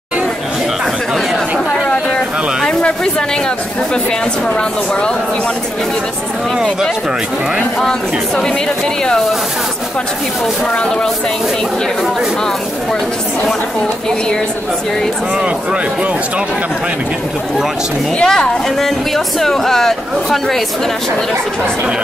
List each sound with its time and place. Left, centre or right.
1.9 s a sound: centre
10.7 s speech: left
15.3 s speech: right
18.2 s speech: centre